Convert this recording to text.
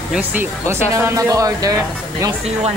Yung C, kung sino man mag-order, yung C1.